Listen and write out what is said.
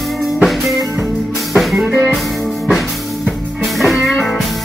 (no speech)